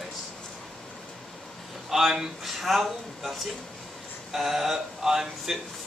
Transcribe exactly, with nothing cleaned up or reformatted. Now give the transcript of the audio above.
I'm Hal Batty. Uh, I'm